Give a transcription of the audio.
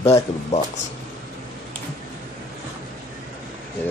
Back of the box. Yeah.